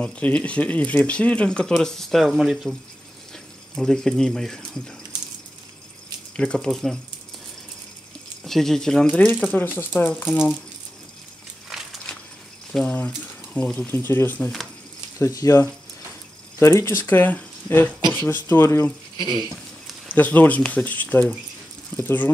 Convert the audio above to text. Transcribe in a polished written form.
Вот Ефрем Сирин, который составил молитву «Владыка дней моих», великопостную. Святитель Андрей, который составил канон. Так, вот тут интересная статья историческая, экскурс в историю. Я с удовольствием, кстати, читаю этот журнал.